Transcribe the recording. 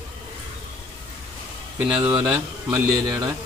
പിന്നെ അതുപോലെ മല്ലിയിലയുടെ.